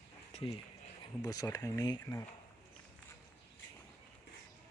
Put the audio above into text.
ที่อุโบสถแห่งนี้นะครับ